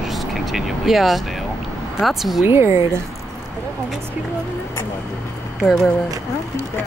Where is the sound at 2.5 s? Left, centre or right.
Right.